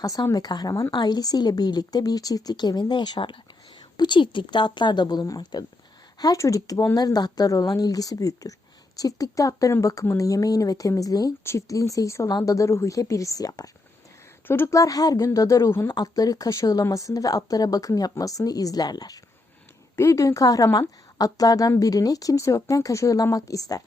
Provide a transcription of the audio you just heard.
Hasan ve Kahraman ailesiyle birlikte bir çiftlik evinde yaşarlar. Bu çiftlikte atlar da bulunmaktadır. Her çocuk gibi onların da atlara olan ilgisi büyüktür. Çiftlikte atların bakımını, yemeğini ve temizliğini çiftliğin seyisi olan Dadaruhu ile birisi yapar. Çocuklar her gün Dadaruh'un atları kaşağılamasını ve atlara bakım yapmasını izlerler. Bir gün Kahraman atlardan birini kimse yokken kaşağılamak ister.